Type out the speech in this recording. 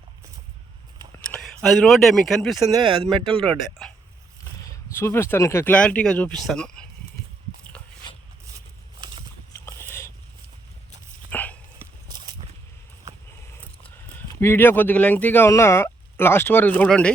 అది రోడ్డే మీకు కనిపిస్తుంది, అది మెటల్ రోడ్డే. చూపిస్తాను, ఇంకా క్లారిటీగా చూపిస్తాను. వీడియో కొద్దిగా లెంగ్తీగా ఉన్న లాస్ట్ వరకు చూడండి.